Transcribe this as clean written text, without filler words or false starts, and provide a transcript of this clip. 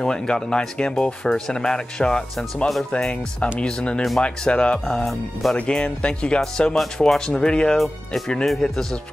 We went and got a nice gimbal for cinematic shots and some other things. I'm using a new mic setup. But again, thank you guys so much for watching the video. If you're new, hit the